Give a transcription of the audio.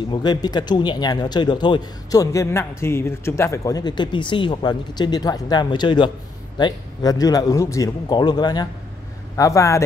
Một game Pikachu nhẹ nhàng thì nó chơi được thôi, chứ còn game nặng thì chúng ta phải có những cái KPC hoặc là những cái trên điện thoại chúng ta mới chơi được. Đấy, gần như là ứng dụng gì nó cũng có luôn các bác nhá. Và để